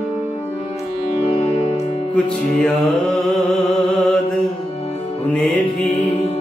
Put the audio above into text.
कुछ याद उन्हें भी।